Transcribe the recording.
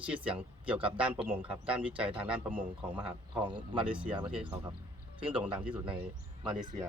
ชื่อเสียงเกี่ยวกับด้านประมงครับ ด้านวิจัยทางด้านประมงของมาเลเซียประเทศเขาครับ ซึ่งโด่งดังที่สุดในมาเลเซีย